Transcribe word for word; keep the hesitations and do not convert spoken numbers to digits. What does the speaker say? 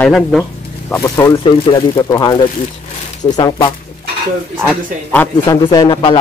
Island, no? Tapos wholesale sila dito, two hundred each. So isang pack. So, isang At, dosena. At isang dosena pala.